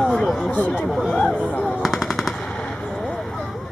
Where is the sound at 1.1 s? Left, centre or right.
Centre.